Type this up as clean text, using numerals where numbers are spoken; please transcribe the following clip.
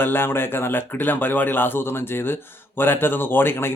എല്ലാം കൂടെയൊക്കെ നല്ല കിടിലം പരിപാടികൾ ആസൂത്രണം ചെയ്ത് ഒരറ്റത്തുനിന്ന് കോടിക്കണക്കിന്.